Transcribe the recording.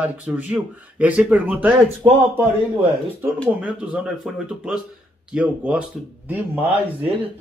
Que surgiu. E aí você pergunta, Edson, qual aparelho é? Eu estou no momento usando o iPhone 8 Plus, que eu gosto demais dele.